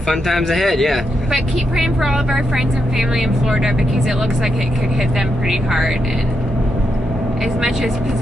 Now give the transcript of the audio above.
Fun times ahead, yeah. But keep praying for all of our friends and family in Florida because it looks like it could hit them pretty hard. And as much as